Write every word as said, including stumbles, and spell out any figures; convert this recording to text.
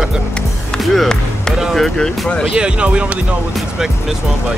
Yeah. But, um, okay, okay. But yeah, you know, we don't really know what to expect from this one, but.